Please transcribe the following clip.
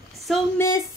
So, Miss